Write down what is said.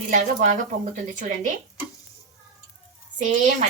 ఇలాగా బాగా పొంగుతుంది చూడండి. సేమ్.